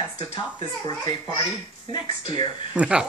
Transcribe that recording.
Has to top this birthday party next year.